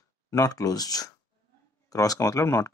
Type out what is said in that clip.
Not closed, cross का मतलब not.